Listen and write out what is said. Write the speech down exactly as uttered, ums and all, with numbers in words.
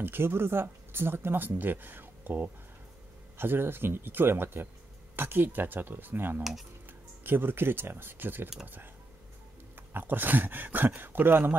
ケーブルがつながってますんで、こう外れた時に勢い余ってパキッてやっちゃうとですね、あのケーブル切れちゃいます。気をつけてください。あ、これ、これ、これはあの前。